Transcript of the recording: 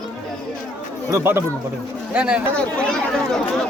பாட்டை போடணும், பாட்டை.